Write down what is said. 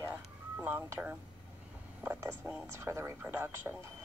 Long term, what this means for the reproduction.